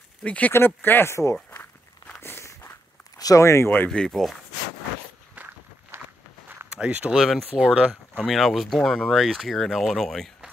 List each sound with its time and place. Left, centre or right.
0.2 s speech: centre
0.5 s speech: left
2.1 s walk: left
3.2 s a sound: left
3.4 s speech: left
3.9 s speech: centre
5.3 s walk: right
6.7 s speech: centre
7.2 s speech: centre
7.5 s speech: centre
8.2 s speech: centre